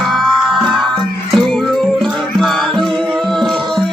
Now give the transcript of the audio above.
Dulu.